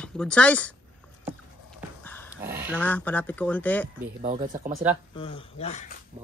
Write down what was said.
Good size. Lang ha, palapit ko unti. Be, bawagad sa kumasira. Yeah.